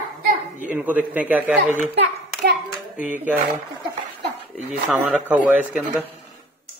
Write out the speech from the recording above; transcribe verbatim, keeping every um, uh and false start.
ये इनको देखते हैं क्या क्या है जी। ये क्या है, ये सामान रखा हुआ है इसके अंदर।